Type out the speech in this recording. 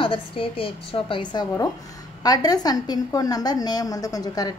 Other state extra பைசா வரும். Address and pincode number, name வந்து கொஞ்சம் கரெக்டாக.